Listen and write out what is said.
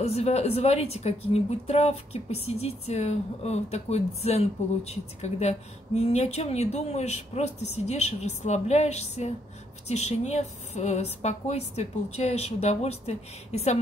Заварите какие-нибудь травки, посидите, такой дзен получите, когда ни о чем не думаешь, просто сидишь, расслабляешься в тишине, в спокойствии, получаешь удовольствие. И самое